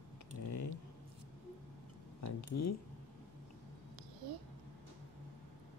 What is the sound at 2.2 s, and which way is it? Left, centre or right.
Speech, left.